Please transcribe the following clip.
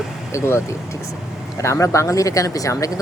এগুলো দিয়ে, ঠিক আছে? আর আমরা বাঙালিরা কেন পিছিয়ে? আমরা কিন্তু।